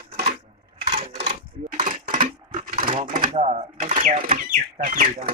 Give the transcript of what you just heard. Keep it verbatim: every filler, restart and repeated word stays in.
Bagga bagga.